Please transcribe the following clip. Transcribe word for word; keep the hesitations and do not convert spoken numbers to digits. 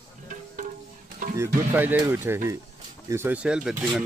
I Good Friday ru the hi i social bedding.